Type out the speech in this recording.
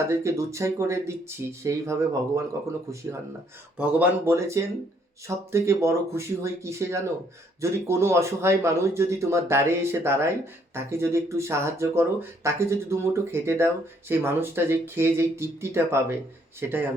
তাদেরকে দুচ্ছাই করে দিচ্ছি, সেইভাবে ভগবান কখনো খুশি হন না। ভগবান বলেছেন সব থেকে বড় খুশি হয় কিসে জানো? যদি কোনো অসহায় মানুষ যদি তোমার দ্বারে এসে দাঁড়ায়, তাকে যদি একটু সাহায্য করো, তাকে যদি দুমুঠো খেতে দাও, সেই মানুষটা যে খেয়ে যেই তৃপ্তিটা পাবে, সেটাই আমি।